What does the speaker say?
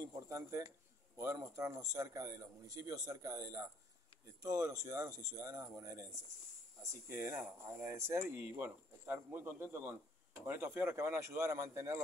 Importante poder mostrarnos cerca de los municipios, cerca de todos los ciudadanos y ciudadanas bonaerenses. Así que nada, agradecer y bueno, estar muy contento con estos fierros que van a ayudar a mantener.